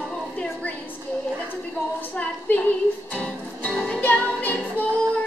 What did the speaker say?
Their brisket, that's a big old slab of beef. And down in Florida.